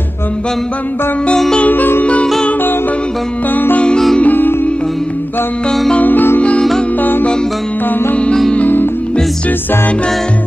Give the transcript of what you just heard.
Bum bum bum bum bum bum bum bum bum bum bum bum bum. Mr. Sandman.